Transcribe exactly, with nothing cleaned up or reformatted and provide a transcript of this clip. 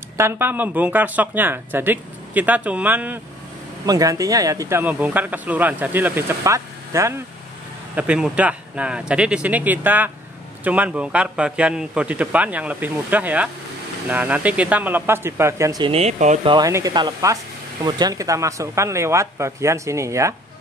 tanpa membongkar soknya. Jadi kita cuman menggantinya ya, tidak membongkar keseluruhan. Jadi lebih cepat dan lebih mudah. Nah, jadi di sini kita cuman bongkar bagian bodi depan yang lebih mudah ya. Nah, nanti kita melepas di bagian sini, baut bawah ini kita lepas, kemudian kita masukkan lewat bagian sini ya.